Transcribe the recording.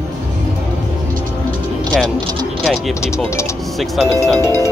You can't give people 670.